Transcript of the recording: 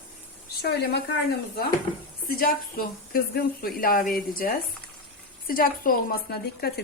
Şöyle makarnamıza sıcak su, kızgın su ilave edeceğiz. Sıcak su olmasına dikkat.